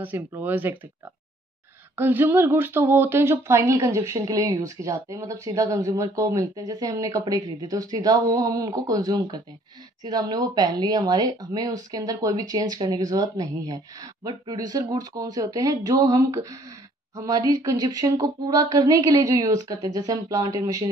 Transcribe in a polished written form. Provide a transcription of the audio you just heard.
Employees etcetera. Consumer goods तो वो होते हैं जो फाइनल कंजप्शन के लिए यूज़ किए जाते हैं, मतलब सीधा कंज्यूमर को मिलते हैं। जैसे हमने कपड़े खरीदे तो सीधा वो हम उनको कंज्यूम करते हैं, सीधा हमने वो पहन लिया, हमें उसके अंदर कोई भी चेंज करने की ज़रूरत नहीं है। But producer goods कौन से होते हैं? जो हम हमारी कंजप्शन को पूरा करने के लिए जो यूज़ करते हैं, जैसे हम plant and machine.